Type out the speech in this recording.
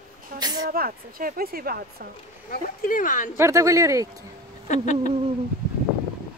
Sono una pazza, cioè poi sei pazza. Ma quanti ne mangi? Guarda quelle orecchie.